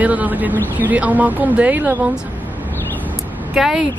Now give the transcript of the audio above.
Wilde dat ik dit met jullie allemaal kon delen, want kijk.